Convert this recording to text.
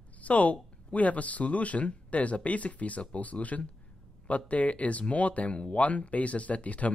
So we have a solution, there is a basic feasible solution, but there is more than one basis that determines.